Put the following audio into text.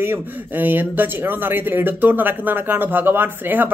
എന്താ ചെയ്യണമെന്ന് അറിയത്തില്ല, എടുത്തോണ്ട് നടക്കുന്ന കണക്കാണ് ഭഗവാൻ സ്നേഹം.